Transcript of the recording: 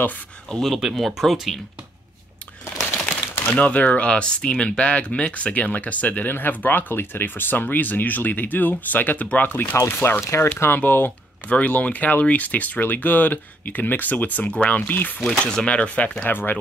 A little bit more protein. Another steam and bag mix. Again, like I said, they didn't have broccoli today for some reason. Usually they do. So I got the broccoli cauliflower carrot combo. Very low in calories, tastes really good. You can mix it with some ground beef, which, as a matter of fact, I have right